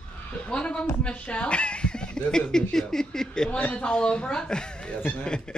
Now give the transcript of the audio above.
One of them's Michelle. This is Michelle. The one that's all over us? Yes, ma'am.